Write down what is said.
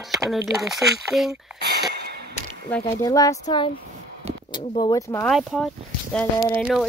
Just gonna do the same thing like I did last time, but with my iPod, now that I know.